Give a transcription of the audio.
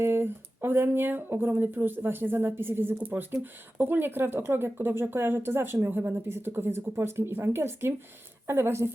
Ode mnie ogromny plus właśnie za napisy w języku polskim. Ogólnie Craft O'Clock, jak dobrze kojarzę, to zawsze miał chyba napisy tylko w języku polskim i w angielskim, ale właśnie.